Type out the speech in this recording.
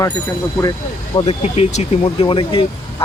কেন্দ্র করে আমরা দেখতে পেয়েছি ইতিমধ্যে অনেকে।